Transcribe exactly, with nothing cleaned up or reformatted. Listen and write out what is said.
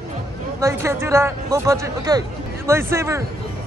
No, you can't do that. Low budget. Okay, lightsaber.